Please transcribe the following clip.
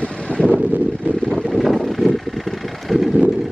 (no speech)